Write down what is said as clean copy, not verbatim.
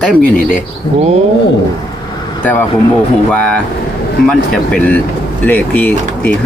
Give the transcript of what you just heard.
ต็มอยู่นี่เด้ โอ้ แต่ว่าผมบ่ฮู้ว่ามันจะเป็นเลขที่